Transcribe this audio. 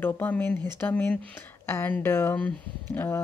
Dopamine, histamine and